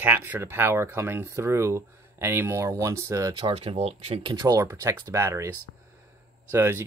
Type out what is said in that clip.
Capture the power coming through anymore once the charge controller protects the batteries. So as you